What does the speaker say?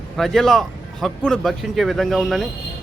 ప్రజల హక్కును భక్షించే విధంగా ఉందని.